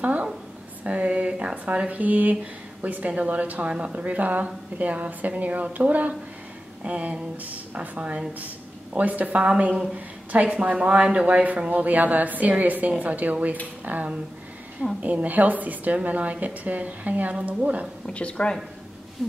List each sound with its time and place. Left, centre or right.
0.0 s a sound: right
0.8 s a woman's voice: right
4.0 s a woman's voice: right
18.0 s speech: left